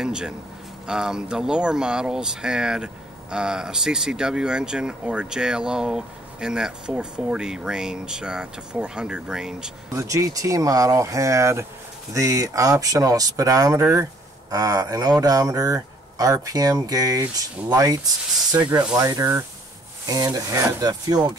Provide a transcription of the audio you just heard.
Engine. The lower models had a CCW engine or a JLO in that 440 range to 400 range. The GT model had the optional speedometer, an odometer, RPM gauge, lights, cigarette lighter, and it had the fuel.